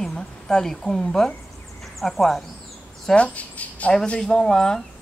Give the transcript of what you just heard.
Tá ali, Kuumba Aquarium, certo? Aí vocês vão lá.